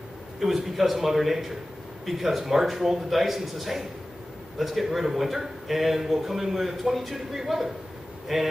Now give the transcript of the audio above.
It was because of Mother Nature. Because March rolled the dice and says, hey, let's get rid of winter and we'll come in with 22-degree weather.